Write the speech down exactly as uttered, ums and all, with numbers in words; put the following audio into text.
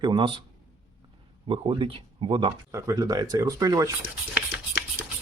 У нас виходить вода. Так виглядає цей розпилювач.